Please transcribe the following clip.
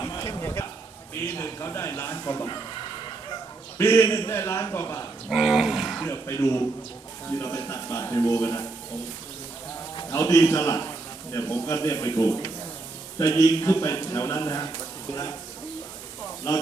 ปีหนึ่งเขาได้ล้านกว่าบาท ปีหนึ่งได้ล้านกว่าบาท เพื่อไปดูที่เราไปตักบาตรเทโวกันนะ เขาดีสลัดเนี่ยผมก็เรียกไปถูก จะยิงขึ้นไปแถวนั้นนะฮะ เรา